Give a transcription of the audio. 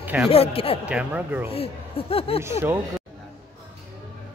Camera girl. You show girl.